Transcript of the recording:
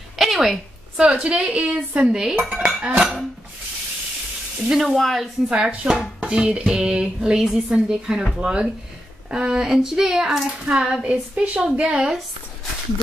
Anyway, so today is Sunday. It's been a while since I actually did a lazy Sunday kind of vlog. And today I have a special guest.